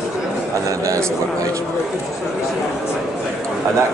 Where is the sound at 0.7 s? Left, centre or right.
Right.